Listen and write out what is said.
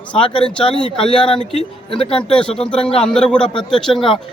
సహకరించాలి ఈ కళ్యాణానికి. ఎందుకంటే స్వతంత్రంగా అందరూ కూడా ప్రత్యక్షంగా.